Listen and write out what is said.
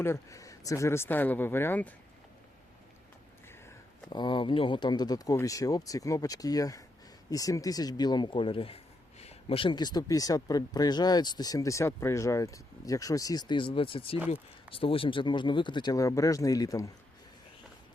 Це вже рестайловий варіант. В нього там додаткові ще опції, кнопочки є. І 7 тисяч в білому кольорі. Машинки 150 проїжджають, 170 проїжджають. Якщо сісти і задатися ціллю, 180 можна викатати, але обережно і літом.